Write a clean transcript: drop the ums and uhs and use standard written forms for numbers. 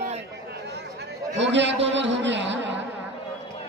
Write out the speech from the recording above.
हो गया, 2 बार हो गया।